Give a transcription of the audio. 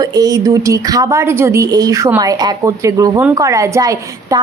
এই দুটি খাবার যদি এই সময় একত্রে গ্রহণ করা যায়।